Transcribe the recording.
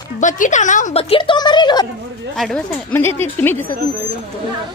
Bucket आणा, bucket तो मरेल. आडवं आहे म्हणजे ते तुम्ही दिसत नाही.